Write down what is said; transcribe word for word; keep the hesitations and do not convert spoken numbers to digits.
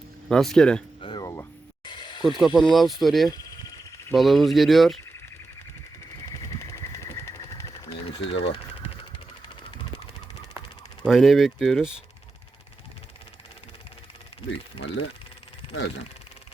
Rastgele. Eyvallah. Kurt Kapanı Love Story. Balığımız geliyor. Neymiş acaba? Aynayı bekliyoruz. Büyük ihtimalle mercan.